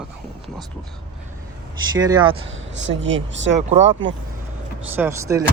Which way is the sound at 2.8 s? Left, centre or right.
Right.